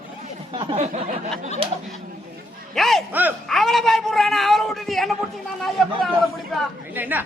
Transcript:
ஏய், அவளை பயப்படுறானா? அவளை விட்டுட்டு என்ன பிடிச்சிங்கன்னா நான் எப்படி அவளை பிடிப்பேன்? என்ன என்ன?